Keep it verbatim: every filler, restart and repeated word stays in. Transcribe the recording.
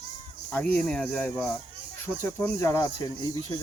আগিয়ে নেওয়া যায় বা সচেতন যারা আছেন এই বিষয়ে।